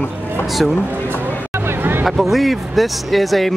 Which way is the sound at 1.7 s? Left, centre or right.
Right.